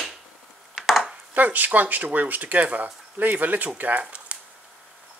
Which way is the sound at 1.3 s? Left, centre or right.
Right.